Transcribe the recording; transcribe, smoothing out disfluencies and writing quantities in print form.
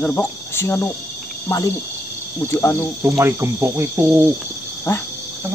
Bok sing anu maling muju anu. Itu maling gembok itu. Hah?